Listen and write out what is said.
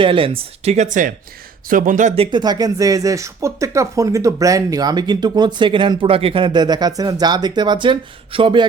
Challenge, ঠিক আছে? So বন্ধুরা, দেখতে থাকেন যে প্রত্যেকটা ফোন কিন্তু ব্র্যান্ড নিউ। আমি কিন্তু কোনো second hand product এখানে দেখাচ্ছি না, যা দেখতে পাচ্ছেন সবই।